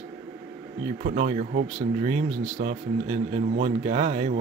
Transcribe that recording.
You're putting all your hopes and dreams and stuff in one guy.